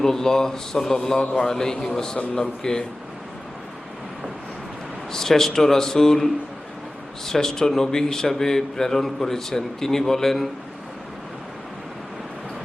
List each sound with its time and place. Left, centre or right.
0.0 s a man's voice: centre
5.1 s a man's voice: centre